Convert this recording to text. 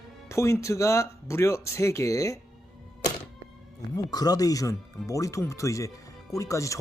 포인트가 무려 3개. 뭐 그라데이션 머리통부터 이제 꼬리까지.